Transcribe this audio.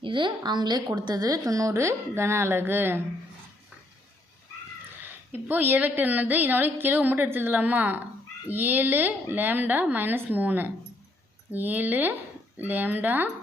இது அவங்களே கொடுத்தது 90 கன அலகு. இப்போது ஏ வெக்டர் என்னது? இதனோட கெழுவு மட்டும் எடுத்துக்கலாமா? 7 lambda minus 3, 7 lambda.